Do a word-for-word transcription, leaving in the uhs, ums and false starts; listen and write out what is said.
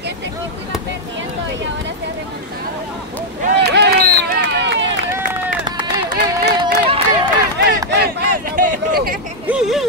Este equipo iba perdiendo y ahora se ha remontado.